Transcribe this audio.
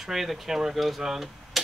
Tray the camera goes on.